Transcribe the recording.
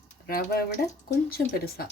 ரவை விட கொஞ்சம் பெருசாக.